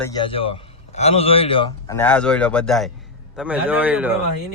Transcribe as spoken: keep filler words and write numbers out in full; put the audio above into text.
ગયા જો, આનું જોઈ લો અને આ જોઈ લો, બધાય તમે જોઈ લો.